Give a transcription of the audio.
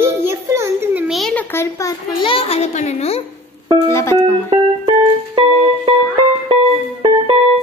எஃப்ல வந்து இந்த மேலே கருப்பாக இருக்கும்ல, அதை பண்ணணும். நல்லா பார்த்துக்கோங்க.